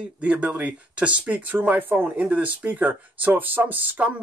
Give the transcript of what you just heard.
The ability to speak through my phone into this speaker. So if some scumbag